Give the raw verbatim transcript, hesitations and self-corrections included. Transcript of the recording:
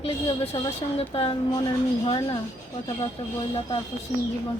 কি হবে, সবার সঙ্গে তার মনের মিল হয় না, কথাবার্তা বইলা তারপর জীবন।